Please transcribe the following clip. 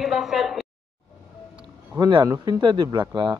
Gentan fèt. Kounye a, nou fin tande Black la.